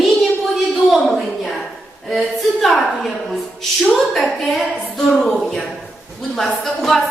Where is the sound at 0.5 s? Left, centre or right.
Centre.